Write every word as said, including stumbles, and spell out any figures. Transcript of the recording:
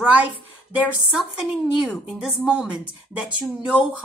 Drive. There's something in you in this moment that you know.